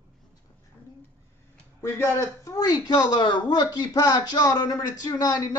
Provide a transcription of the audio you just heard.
We've got a three-color rookie patch auto number to 299.